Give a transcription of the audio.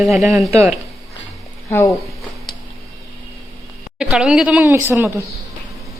झाल्यानंतर हो ते काढून घेतो मग मिक्सरमधून.